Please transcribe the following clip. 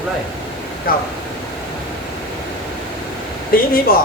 เลย ครับ ตีผีบอก